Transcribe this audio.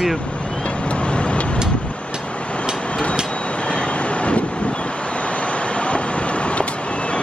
You.